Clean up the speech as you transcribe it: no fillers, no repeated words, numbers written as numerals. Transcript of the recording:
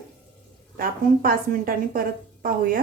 तर आपण 5 मिनिटांनी परत पाहूया.